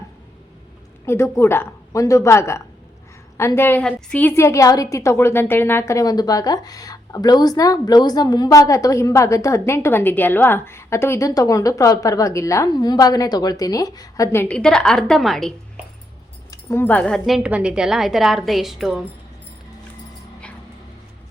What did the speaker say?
ಇದು ಕೂಡ ಒಂದು ಭಾಗ ಅಂದೇಳಿ ಈಸಿಯಾಗಿ ಯಾವ ರೀತಿ ತಗೊಳ್ಳೋದು ಅಂತೇಳಿ ನಾಲ್ಕನೇ ಒಂದು ಭಾಗ. ಬ್ಲೌಸ್ನ ಮುಂಭಾಗ ಅಥವಾ ಹಿಂಭಾಗದ್ದು 18 ಬಂದಿದೆಯಲ್ವಾ, ಅಥವಾ ಇದನ್ನು ತೊಗೊಂಡು ಪರವಾಗಿಲ್ಲ, ಮುಂಭಾಗನೇ ತೊಗೊಳ್ತೀನಿ. 18, ಇದರ ಅರ್ಧ ಮಾಡಿ. ಮುಂಭಾಗ 18 ಬಂದಿದೆಯಲ್ಲ, ಇದರ ಅರ್ಧ ಎಷ್ಟು?